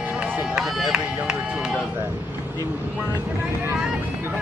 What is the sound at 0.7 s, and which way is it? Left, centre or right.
Run, centre.